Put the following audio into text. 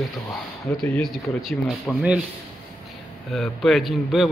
Этого. Это и есть декоративная панель P1B.